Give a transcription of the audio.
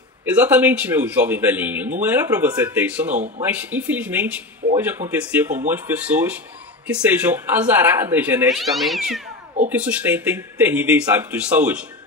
Exatamente, meu jovem velhinho, não era para você ter isso não, mas infelizmente pode acontecer com algumas pessoas que sejam azaradas geneticamente ou que sustentem terríveis hábitos de saúde.